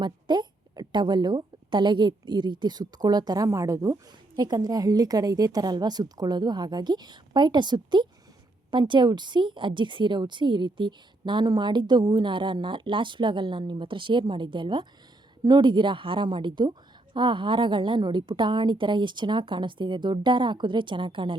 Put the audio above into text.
ಮತ್ತು ಟವಲ್ಲು ತಲೆಗೆ ಈ ರೀತಿ ಸುತ್ಕೊಳ್ಳೋ ಥರ ಮಾಡೋದು. ಯಾಕಂದರೆ ಹಳ್ಳಿ ಕಡೆ ಇದೇ ಥರ ಅಲ್ವಾ ಸುತ್ಕೊಳ್ಳೋದು. ಹಾಗಾಗಿ ಪೈಟ ಸುತ್ತಿ ಪಂಚೆ ಉಡಿಸಿ ಅಜ್ಜಿಗೆ ಸೀರೆ ಉಡಿಸಿ ಈ ರೀತಿ ನಾನು ಮಾಡಿದ್ದ ಹೂವಿನ ಹಾರನ ಲಾಸ್ಟ್ ವ್ಲಾಗಲ್ಲಿ ನಾನು ನಿಮ್ಮ ಹತ್ರ ಶೇರ್ ಮಾಡಿದ್ದೆ ಅಲ್ವಾ, ನೋಡಿದ್ದೀರಾ ಹಾರ ಮಾಡಿದ್ದು. ಆ ಹಾರಗಳನ್ನ ನೋಡಿ ಪುಟಾಣಿ ಥರ ಎಷ್ಟು ಚೆನ್ನಾಗಿ ಕಾಣಿಸ್ತಿದೆ. ದೊಡ್ಡ ಹಾರ ಹಾಕಿದ್ರೆ ಚೆನ್ನಾಗಿ ಕಾಣಲ್ಲ.